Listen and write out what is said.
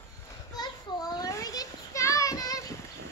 Before we get started.